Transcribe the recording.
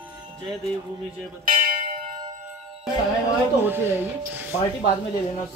जय देवभूमि जय। तो होती रहेगी, पार्टी बाद में ले लेना।